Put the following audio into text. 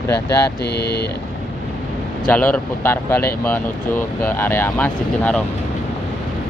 Berada di jalur putar balik menuju ke area Masjidil Haram.